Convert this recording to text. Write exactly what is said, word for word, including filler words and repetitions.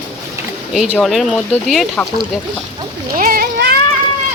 এই জলের মধ্য দিয়ে ঠাকুর দেখা।